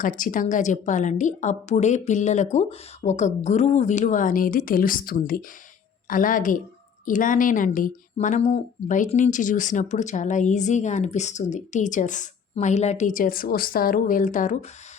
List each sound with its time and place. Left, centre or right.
0.0 s a woman's voice: left